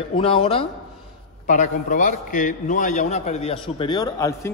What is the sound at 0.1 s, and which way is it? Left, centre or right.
A man's voice, centre.